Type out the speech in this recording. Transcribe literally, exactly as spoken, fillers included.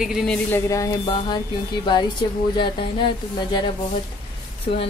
Greenery लग रहा है बाहर, क्योंकि बारिश जब हो जाता है ना तो नज़ारा बहुत सुहाना।